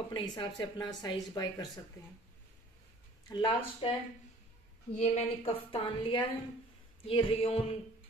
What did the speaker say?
अपने हिसाब से अपना साइज बाय कर सकते हैं। लास्ट है, ये मैंने कफ्तान लिया है, ये रियोन।